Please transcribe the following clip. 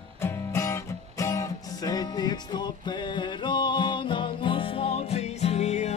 Sētnieks no perona noslaucīs.